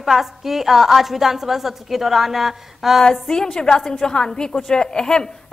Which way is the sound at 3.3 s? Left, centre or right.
Centre.